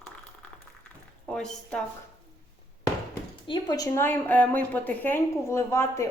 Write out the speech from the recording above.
Ось так. І починаємо ми потихеньку вливати.